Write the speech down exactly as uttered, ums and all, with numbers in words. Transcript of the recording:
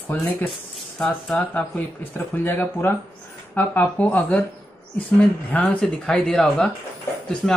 खोलने के साथ साथ आपको इस तरह खुल जाएगा पूरा। अब आपको अगर इसमें ध्यान से दिखाई दे रहा होगा तो इसमें।